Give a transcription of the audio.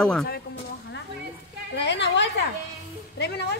Agua. ¿Sabe cómo lo va a jalar? Trae una bolsa. Tráeme una bolsa.